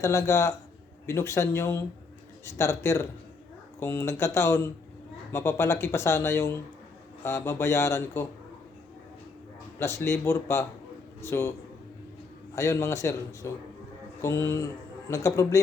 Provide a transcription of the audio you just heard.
Talaga binuksan yung starter. Kung nagkataon, mapapalaki pa sana yung babayaran ko. Plus labor pa. So, ayun mga sir. So, kung nagka-problema